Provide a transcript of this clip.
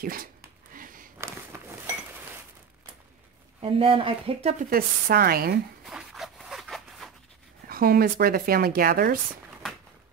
Cute. And then I picked up this sign. Home is where the family gathers.